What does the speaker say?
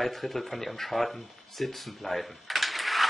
Drittel von ihrem Schaden sitzen bleiben.